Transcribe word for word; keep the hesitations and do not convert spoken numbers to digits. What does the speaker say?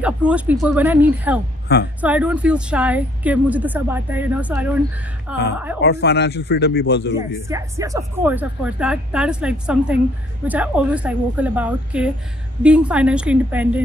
Approach people when I need help. हाँ. So I don't feel shy कि मुझे तो सब आता है, you know. So I don't. Uh, I हाँ, और financial freedom भी बहुत ज़रूरी है। Yes, yes, yes. Of course, of course. That that is like something which I always like vocal about, कि being financially independent.